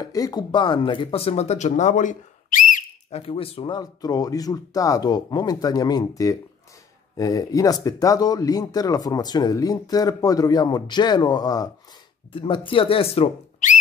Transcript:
Ekuban che passa in vantaggio a Napoli. Anche questo un altro risultato momentaneamente inaspettato. L'Inter, la formazione dell'Inter. Poi troviamo Genoa, Mattia Destro.